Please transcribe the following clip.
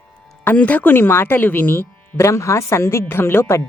అంధకుని మాటలు విని బ్రహ్మ సందిగ్ధంలో పడ్డాడు.